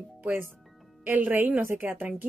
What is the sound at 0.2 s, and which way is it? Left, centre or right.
A woman's voice, right.